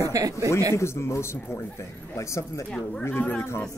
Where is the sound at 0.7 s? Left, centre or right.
Left.